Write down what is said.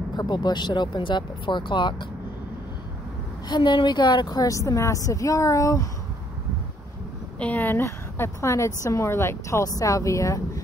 Purple bush that opens up at 4 o'clock. And then we got, of course, the massive yarrow. And I planted some more like tall salvia.